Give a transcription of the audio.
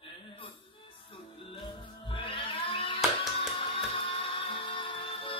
สุดเลย